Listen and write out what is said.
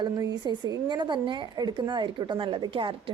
ഈ സൈസ് ഇങ്ങനെ തന്നെ എടുക്കുന്നതായിരിക്കും കേട്ടോ നല്ലത് ക്യാരറ്റ്.